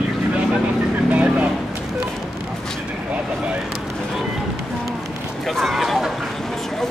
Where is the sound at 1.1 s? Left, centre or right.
Right.